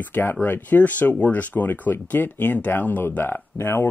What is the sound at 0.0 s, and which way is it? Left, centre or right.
Speech, left.